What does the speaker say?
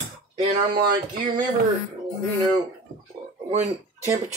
And I'm like, do you remember, you know, when temperature